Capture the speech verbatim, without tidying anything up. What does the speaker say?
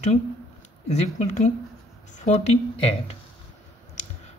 two is equal to forty-eight.